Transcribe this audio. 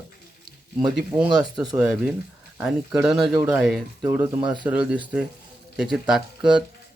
मध्ये पोंग असतं सोयाबीन आणि कडनं जेवढं आहे तेवढं तुम्हाला सरळ दिसते. त्याची ताकद.